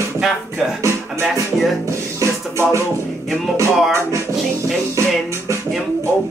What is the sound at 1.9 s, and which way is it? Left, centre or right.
Music, right.